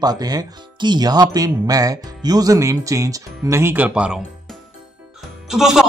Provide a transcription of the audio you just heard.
पाते हैं कि यहाँ पे मैं user name change नहीं कर पा रहा हूं। तो दोस्तों,